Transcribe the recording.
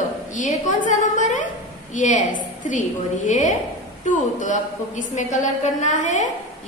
ये कौन सा नंबर है? यस, 3 और ये 2। तो आपको किसमें कलर करना है?